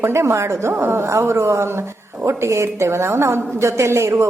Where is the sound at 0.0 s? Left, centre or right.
Right.